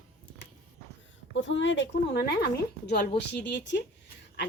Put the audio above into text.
প্রথমে দেখুন উনানে আমি জল বসিয়ে দিয়েছি। আর